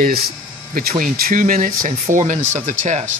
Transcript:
Is between 2 minutes and 4 minutes of the test.